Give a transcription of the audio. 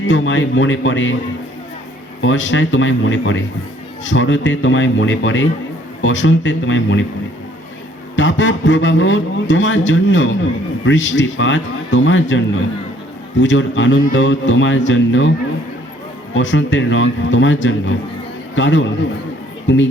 তোমায় মনে পড়ে, বর্ষায় তোমায় মনে পড়ে, শরতে তোমায় মনে পড়ে, বসন্তে তোমায় মনে পড়ে। তাপপ্রবাহ তোমার জন্য, বৃষ্টিপাত তোমার জন্য, পুজোর আনন্দ তোমার জন্য, বসন্তের রং তোমার জন্য, কারণ তুমি।